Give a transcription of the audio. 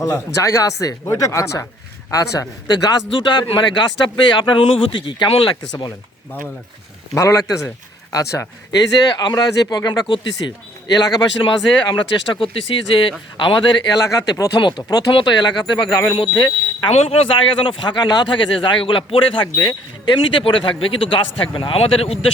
জায়গা আছে। আচ্ছা আচ্ছা, তো গাছ দুটা মানে গাছটা পেয়ে আপনার অনুভূতি কি, কেমন লাগতেছে বলেন? ভালো লাগতেছে। ভালো লাগতেছে। আচ্ছা, এই যে আমরা যে প্রোগ্রামটা করতেছি এলাকাবাসীর মাঝে, আমরা চেষ্টা করতেছি যে আমাদের এলাকাতে প্রথমত এলাকাতে বা গ্রামের মধ্যে এমন কোনো জায়গা যেন ফাঁকা না থাকে যে জায়গাগুলো পড়ে থাকবে, এমনিতে পড়ে থাকবে কিন্তু গাছ থাকবে না। আমাদের উদ্দেশ্য।